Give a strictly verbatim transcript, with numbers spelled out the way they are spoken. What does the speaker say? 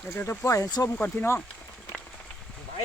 เดี๋ยวเดี๋ยวปล่อยให้ส้มก่อนพี่น้อง